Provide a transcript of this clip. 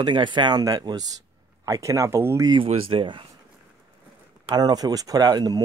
Something I found that was, I cannot believe was there. I don't know if it was put out in the